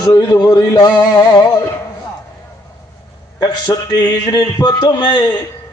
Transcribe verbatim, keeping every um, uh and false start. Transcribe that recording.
শহীদ করিলাই। একষট্টি হিজরির প্রথমে।